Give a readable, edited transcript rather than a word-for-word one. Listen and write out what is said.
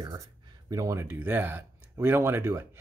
We don't want to do that. We don't want to do a.